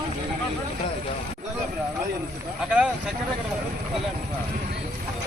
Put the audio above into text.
అక్కడ.